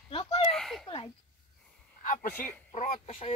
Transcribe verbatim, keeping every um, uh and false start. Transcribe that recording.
Lo kok yang pikul aja? Apa sih protes saya?